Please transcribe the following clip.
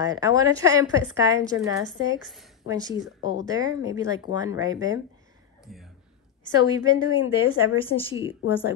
I want to try and put Sky in gymnastics when she's older, maybe like 1, right, babe? Yeah. So we've been doing this ever since she was like